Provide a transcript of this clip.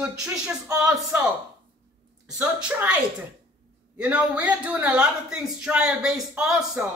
Nutritious also. So try it. You know, we're doing a lot of things trial-based also.